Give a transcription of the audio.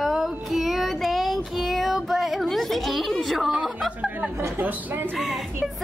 So cute, thank you. But who's Angel?